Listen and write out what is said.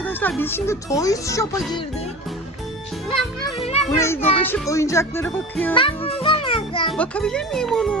Arkadaşlar, biz şimdi Toys Shop'a girdik. Burayı dolaşıp oyuncaklara bakıyoruz. Ben bundan aldım. Bakabilir miyim ona?